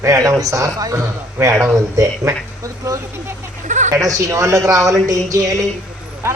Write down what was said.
Madam sir, madam అంతే. Madam సినిమాల్లోకి రావాలంటే ఏం చేయాలి?